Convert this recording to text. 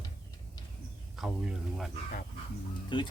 เข้าอยู่ทั้งวัน ครับ ถือ